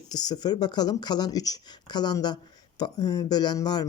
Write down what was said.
0. Bakalım kalan 3. Kalan da bölen var mı?